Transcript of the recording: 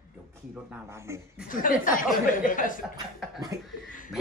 เดี๋ยวขี่รถหน้าร้านมาเลย ไม่